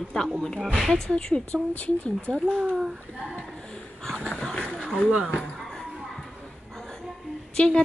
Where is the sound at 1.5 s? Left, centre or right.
Left.